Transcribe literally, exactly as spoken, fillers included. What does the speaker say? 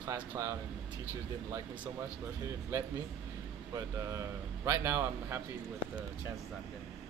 Class clown, and teachers didn't like me so much, but they didn't let me. But uh, right now, I'm happy with the chances I'm getting.